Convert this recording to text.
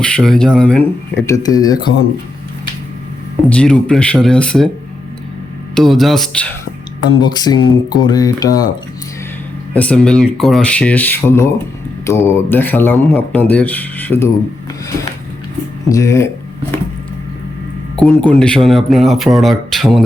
অবশ্যই জানাবেন। এটাতে এখন জিরো প্রেশারে আছে। তো জাস্ট আনবক্সিং করে এটা অ্যাসেম্বল করা শেষ হলো। তো দেখালাম আপনাদের শুধু যে কোন কন্ডিশনে আপনারা প্রোডাক্ট আমাদের।